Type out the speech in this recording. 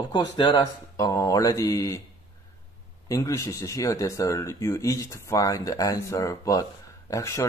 Of course, there are already English is here. There's you easy to find the answer, but actually.